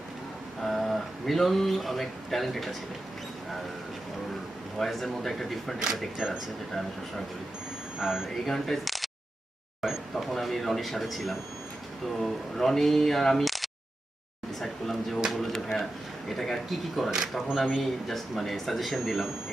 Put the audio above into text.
মিলন অনেক ট্যালেন্ট একটা ছেলে, আর ওর ভয়েসের মধ্যে একটা ডিফারেন্ট একটা টেক্সচার আছে, যেটা আমি সবসময় বলি। আর এই গানটা হয় তখন আমি রনির সাথে ছিলাম, তো রনি আর আমি ডিসাইড করলাম যে ও বললো যে ভাইয়া এটাকে আর কী কী করা যায়, তখন আমি জাস্ট মানে সাজেশন দিলাম।